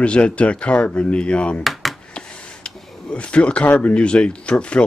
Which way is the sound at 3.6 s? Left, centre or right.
Left.